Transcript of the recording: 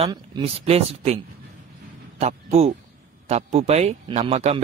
On misplaced thing. తప్పుపై నమ్మకం.